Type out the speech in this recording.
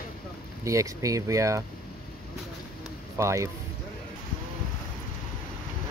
The Xperia 5.